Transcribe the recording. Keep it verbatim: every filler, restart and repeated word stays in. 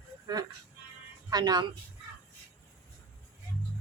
ฮะ ค่าน้ำ